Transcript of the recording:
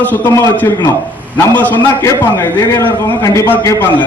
சுத்தமா வச்சிருக்கணும். நம்ம சொன்னா கேட்பாங்க, இந்த ஏரியால இருக்கவங்க கண்டிப்பா கேட்பாங்க.